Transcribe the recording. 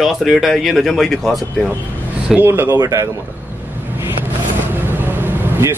50 rate है। ये नजम भाई दिखा सकते हैं आप, वो लगा हुआ टैग हमारा। ये।